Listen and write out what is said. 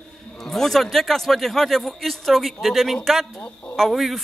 Vous en déclassement des rendez-vous historiques de 2004 à.